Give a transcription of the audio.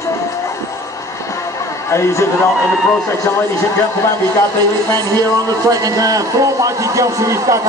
En hier zitten dan in de pro section, ladies and gentlemen. We got the man here on the track and four mighty jumps. We've got.